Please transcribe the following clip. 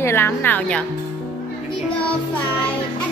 Thì làm thế nào nhỉ? Phải.